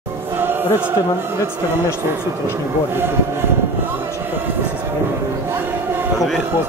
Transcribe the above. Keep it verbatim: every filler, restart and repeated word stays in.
Recite nam, recite nam nešto o sutrašnjoj borbi protiv Ive Miljkovića, kako ste se spremili, koliko